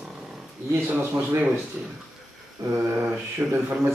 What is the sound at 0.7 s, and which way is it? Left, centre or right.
Speech, right.